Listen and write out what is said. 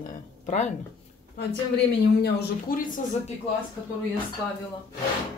Правильно? А тем временем у меня уже курица запеклась, которую я ставила.